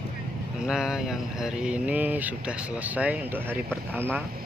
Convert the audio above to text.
Nah, yang hari ini sudah selesai untuk hari pertama.